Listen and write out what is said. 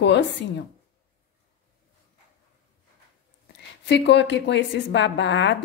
Ficou assim, ó. Ficou aqui com esses babados.